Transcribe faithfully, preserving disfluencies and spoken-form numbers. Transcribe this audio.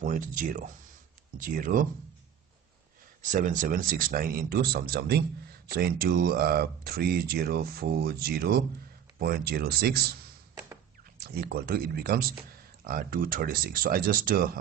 point zero zero seven seven six nine into some something. So into uh, three zero four zero point zero six equal to, it becomes uh, two thirty-six. So I just uh,